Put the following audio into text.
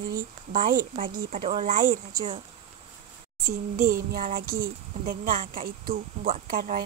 Baik bagi pada orang lain aja. Sindir Mia lagi. Mendengar kat itu membuatkan.